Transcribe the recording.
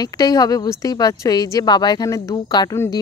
অনেকটাই হবে, বুঝতেই পারছো। এই যে বাবা এখানে 2 কার্টুন ডিম।